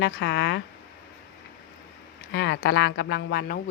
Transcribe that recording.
นะคะ ตารางกำลังวันน้อง